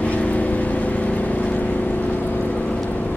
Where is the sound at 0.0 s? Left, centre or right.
Left.